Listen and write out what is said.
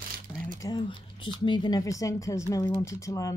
There we go. Just moving everything because Millie wanted to lie on